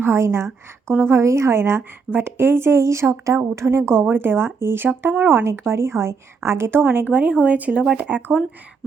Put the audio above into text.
হয় না, কোনোভাবেই হয় না। বাট এই যে এই শখটা, উঠোনে গোবর দেওয়া, এই শখটা আমার অনেকবারই হয়। আগে তো অনেকবারই হয়েছিল, বাট এখন।